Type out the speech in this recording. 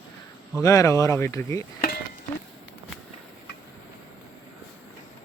புகை வேறு ஓவராக போயிட்டுருக்கு.